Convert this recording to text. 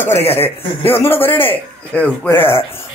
കുരയ്ക്കാ. നീ ഒന്നുകൂടെ കൊരയടേ.